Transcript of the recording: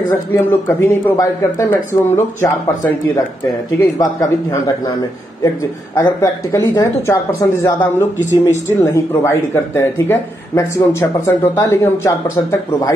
Exactly हम लोग कभी नहीं प्रोवाइड करते हैं, मैक्सिमम हम लोग 4% ही रखते हैं, ठीक है। इस बात का भी ध्यान रखना हमें। अगर प्रैक्टिकली जाए तो 4% से ज्यादा हम लोग किसी में स्टील नहीं प्रोवाइड करते हैं, ठीक है। मैक्सिमम 6% होता है, लेकिन हम 4% तक प्रोवाइड।